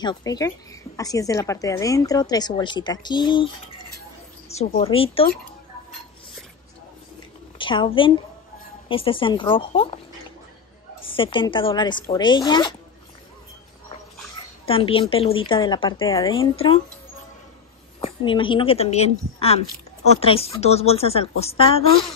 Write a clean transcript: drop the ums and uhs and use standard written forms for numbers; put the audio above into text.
Hilfiger. Así es de la parte de adentro. Trae su bolsita aquí. Su gorrito. Calvin. Este es en rojo. $70 por ella. También peludita de la parte de adentro. Me imagino que también otras dos bolsas al costado.